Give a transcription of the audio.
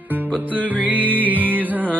But the reason.